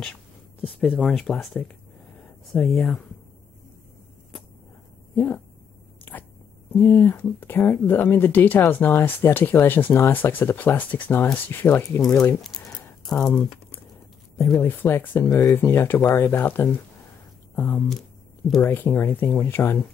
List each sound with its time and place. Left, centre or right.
0.7 s speech: centre
5.1 s speech: left
6.7 s speech: left
12.5 s a sound: centre
13.0 s speech: centre
14.6 s speech: left
15.2 s speech: left
15.5 s speech: left